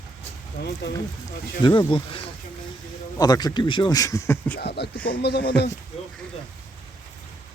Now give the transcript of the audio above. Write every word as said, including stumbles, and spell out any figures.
Tamam tamam. Akşam, Değil mi bu? Tamam, akşam ben gelir alırım. Adaklık gibi bir şey olmuş. Ya adaklık olmaz ama da. Yok burada.